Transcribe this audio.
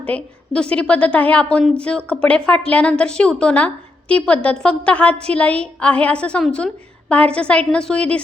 दुसरी पद्धत आहे आपण जो कपडे फाटल्यानंतर शिवतो ना ती पद्धत. फक्त हात शिलाई आहे असं समजून बाहेरच्या साईडनं सुई.